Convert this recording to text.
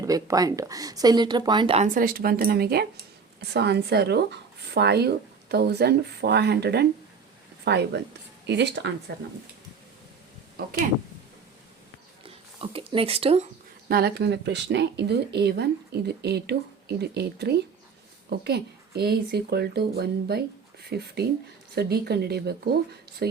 ಇಡಬೇಕು point. So ಇಲ್ಲಿಟ್ಟರೆ point answer ಎಷ್ಟು ಬಂತು ನಮಗೆ? ಸೊ ಆನ್ಸರು 5505 ಬಂತು. ಇದಿಷ್ಟು ಆನ್ಸರ್ ನಮ್ಮದು. ಓಕೆ, ನೆಕ್ಸ್ಟು ನಾಲ್ಕನೇ ಪ್ರಶ್ನೆ. ಇದು ಎ ಒನ್, ಇದು ಎ ಟು, ಇದು A three. Okay, A is equal to 1 by 15. So D ಕಂಡುಹಿಡಿಯಬೇಕು. ಸೊ.